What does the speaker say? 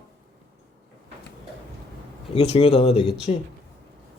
이거 중요 단어 되겠지?